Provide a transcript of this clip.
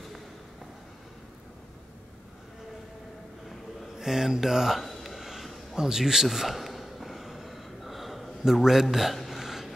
And well, his use of the red.